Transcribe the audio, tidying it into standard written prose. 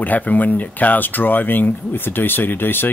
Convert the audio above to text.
Would happen when your car's driving with the DC to DC.